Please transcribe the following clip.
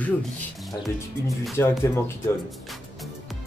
Joli. Avec une vue directement qui donne.